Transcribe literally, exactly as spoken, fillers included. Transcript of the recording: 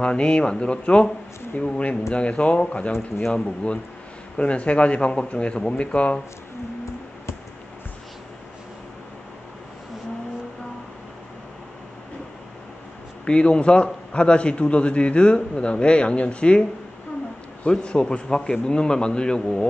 하니 만들었죠? 이 부분이 문장에서 가장 중요한 부분. 그러면 세 가지 방법 중에서 뭡니까? 음, 비동사 비동사 하다시 do does did, 그 다음에 양념시. 하나. 그렇죠. 벌써 밖에 묻는 말 만들려고.